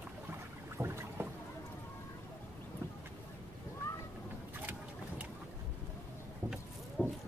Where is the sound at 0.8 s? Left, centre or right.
Right.